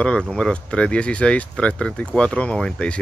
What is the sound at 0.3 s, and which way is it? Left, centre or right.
Speech, centre.